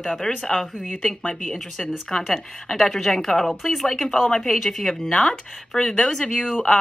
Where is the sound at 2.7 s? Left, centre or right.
Centre.